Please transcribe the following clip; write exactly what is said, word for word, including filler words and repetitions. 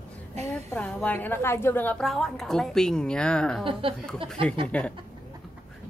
Eh, perawan, enak aja udah nggak perawan kali. Kupingnya. Oh. Kupingnya.